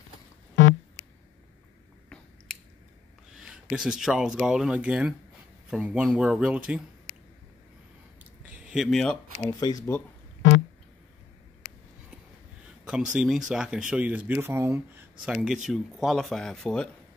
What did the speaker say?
This is Charles Gaulden again from One World Realty. Hit me up on Facebook. Come see me so I can show you this beautiful home, so I can get you qualified for it.